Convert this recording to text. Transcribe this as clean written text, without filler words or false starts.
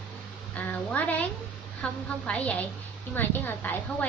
quá đáng, không không phải vậy, nhưng mà chắc là tại thói quen.